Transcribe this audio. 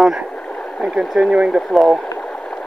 And continuing to flow.